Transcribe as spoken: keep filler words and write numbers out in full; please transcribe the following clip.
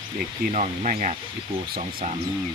เลขพี่น้องนี่ไม่ยากอีปูสองสาม อืม